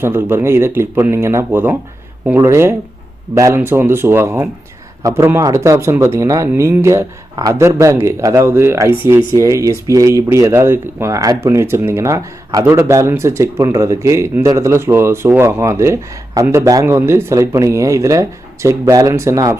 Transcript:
இருக்கு பாருங்கள். இதை கிளிக் பண்ணிங்கன்னா போதும், உங்களுடைய பேலன்ஸும் வந்து ஷோ ஆகும். அப்புறமா அடுத்த ஆப்ஷன் பார்த்தீங்கன்னா, நீங்கள் அதர் பேங்கு, அதாவது ஐசிஐசிஐ, எஸ்பிஐ இப்படி ஏதாவது ஆட் பண்ணி வச்சுருந்தீங்கன்னா அதோட பேலன்ஸை செக் பண்ணுறதுக்கு இந்த இடத்துல ஷோ ஆகும். அது அந்த பேங்கை வந்து செலக்ட் பண்ணிக்கங்க. இதில் செக் பேலன்ஸ் என்ன.